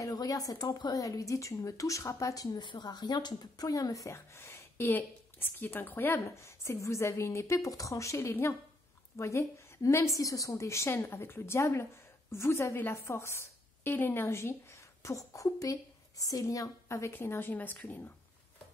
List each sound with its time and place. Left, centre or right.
0.1 s speech: left
3.6 s a woman's voice: left
4.4 s a woman's voice: left
6.2 s a woman's voice: left
17.1 s speech: left